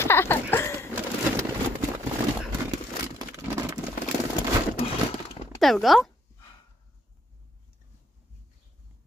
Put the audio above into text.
There we go.